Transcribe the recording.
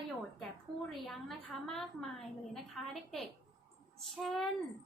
โยชน์แก่ผู้เลี้ยงนะคะมากมายเลยนะคะเด็กๆ เช่น